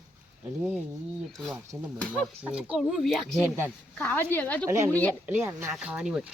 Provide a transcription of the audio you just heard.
અલે ઈ પેલો આવશે ને મહિના આવશે. કરું વ્યાક. હેડ તાન. ખાવા દે હવે તો. અલે અલે અલે, ના ખાવાની હોય.